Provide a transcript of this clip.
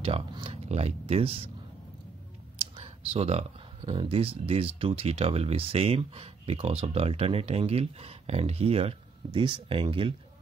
Like this. So the these two theta will be same because of the alternate angle, and here this angle.